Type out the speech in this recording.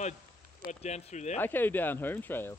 What, down through there? I came down home trail.